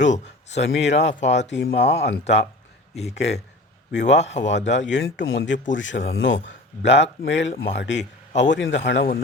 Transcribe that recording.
ಸಮೀರಾ ಫಾತಿಮಾ ಅಂತ. ಈಕೆ ವಿವಾಹವಾದ 8 ಮಂದಿ ಪುರುಷರನ್ನು ಬ್ಲ್ಯಾಕ್ ಮೇಲ್ ಮಾಡಿ ಅವರಿಂದ ಹಣವನ್ನು.